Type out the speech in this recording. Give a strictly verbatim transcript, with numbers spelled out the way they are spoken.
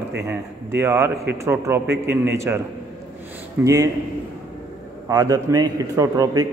करते हैं। They are heterotrophic in nature. ये आदत में हेटरोट्रॉपिक।